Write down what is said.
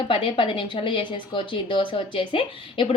10 నిమిషాలు చేసేసుకోవచ్చు ఈ దోశ వచ్చేసి. ఇప్పుడు.